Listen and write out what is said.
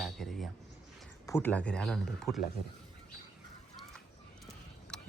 ઘરે એમ ફૂટલા ઘરે. હાલો ને ભાઈ, ફૂટલા ઘરે.